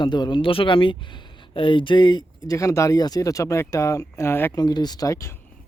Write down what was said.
জানতে পারবেন। দর্শক, আমি এই যেখানে দাঁড়িয়ে আছি এটা হচ্ছে আপনার একটা ১ নং ইটের স্ট্রাইক।